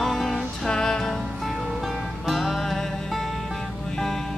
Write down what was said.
Have your mighty wings.